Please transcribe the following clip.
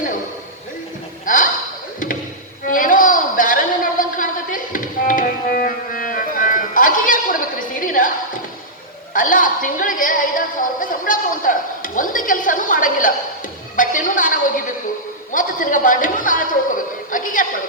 ನೀವು? ಆ? ಏನೋ ಬ್ಯಾರನ ನೋಡ್ದಂಗ್ ಕಾಣ್ತೈತಿ. ಆಕಿಗೆ ಯಾಕೆ ಕೊಡ್ಬೇಕ್ರಿ ಸೀರಿನ? ಅಲ್ಲ, ತಿಂಗಳಿಗೆ 5-6 ಸಾವಿರ ರೂಪಾಯಿ ಸಂಬಳ ತಗೊಂತಾಳ, ಒಂದು ಕೆಲಸನೂ ಮಾಡಂಗಿಲ್ಲ. ಬಟ್ಟೆನೂ ನಾನೇ ಒಗಿಬೇಕು, ಮತ್ತೆ ತಿರ್ಗಾ ಬಾಂಡೆನೂ ನಾನೇ ತೊಳ್ಕೊಬೇಕು. ಆಕಿಗೆ ಯಾಕೆ ಕೊಡ್ಬೇಕು?